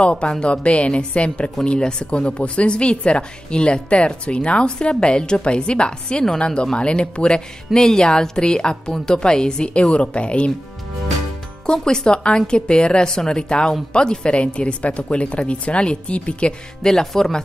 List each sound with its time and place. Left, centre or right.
0.0 s a woman's voice: left
11.6 s a woman's voice: centre
16.8 s speech: centre